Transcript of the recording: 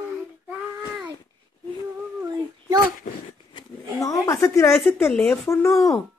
No. No, vas a tirar ese teléfono.